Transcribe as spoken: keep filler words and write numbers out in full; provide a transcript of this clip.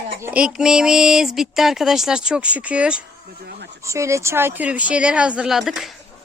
Ekmeğimiz bitti arkadaşlar, çok şükür. Şöyle çay türü bir şeyler hazırladık.